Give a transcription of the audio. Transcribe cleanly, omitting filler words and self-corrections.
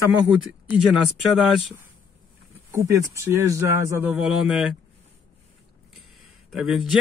Samochód idzie na sprzedaż. Kupiec przyjeżdża zadowolony. Tak więc.